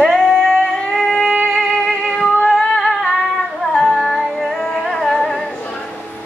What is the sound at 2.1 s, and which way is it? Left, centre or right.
Music, centre.